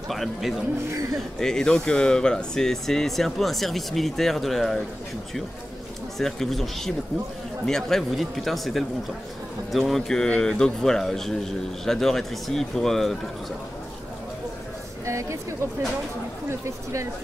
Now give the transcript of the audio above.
Par la maison. Et donc voilà, c'est un peu un service militaire de la culture. C'est-à-dire que vous en chiez beaucoup, mais après vous vous dites putain, c'était le bon temps. Donc voilà, j'adore être ici pour tout ça. Qu'est-ce que représente du coup le festival?